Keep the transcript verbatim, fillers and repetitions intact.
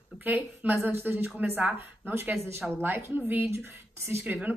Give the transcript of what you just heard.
ok? Mas antes da gente começar, não esquece de deixar o like no vídeo, de se inscrever no